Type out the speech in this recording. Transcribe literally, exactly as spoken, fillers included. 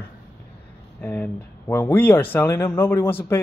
And when we are selling them, nobody wants to pay.